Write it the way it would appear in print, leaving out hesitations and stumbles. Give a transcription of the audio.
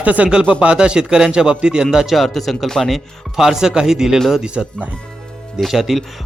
अर्थसंकल्प पाहता शेतकऱ्यांच्या बाबतीत यंदाच्या अर्थसंकल्पाने फारसं काही दिलेलं दिसत नाही. देशातील